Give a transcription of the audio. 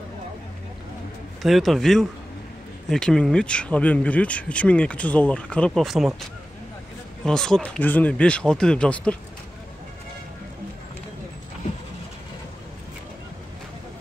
Toyota Will 2003, объем 1.3, 3200 доллар, коробка автомат. Расход жүзүнө 5-6 деп жазыптыр.